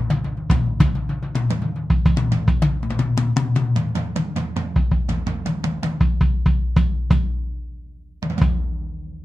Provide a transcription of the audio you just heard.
(no speech)